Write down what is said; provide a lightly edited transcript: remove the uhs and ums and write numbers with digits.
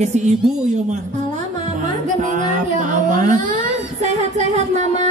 Si ibu ya mah. Alah, mama geningan ya Allah. Sehat-sehat, Mama.